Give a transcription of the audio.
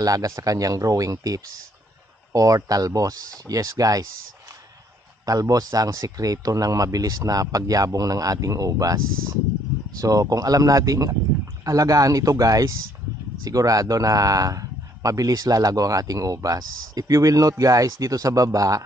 Alaga sa kanyang growing tips or talbos. Yes guys, talbos ang sikreto ng mabilis na pagyabong ng ating ubas. So kung alam nating alagaan ito guys, sigurado na mabilis lalago ang ating ubas. If you will note guys, dito sa baba,